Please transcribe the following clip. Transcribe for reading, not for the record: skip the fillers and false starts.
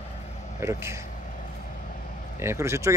이렇게. 예, 그리고 저쪽에.